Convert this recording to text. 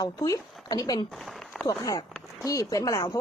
ทุยอันนี้เป็นถั่วแขกที่เฟ้นมาแล้วเพราะ